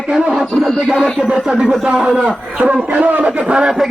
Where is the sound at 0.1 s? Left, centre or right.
Centre.